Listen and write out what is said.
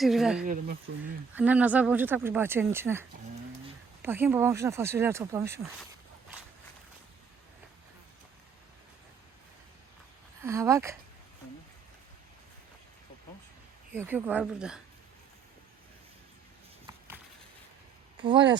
Sivriler. Annem nazar boncuğu takmış bahçenin içine. Bakayım babam şuna fasulyeler toplamış mı? Ha bak. Toplamış mı? Yok yok, var burada. Bu var ya.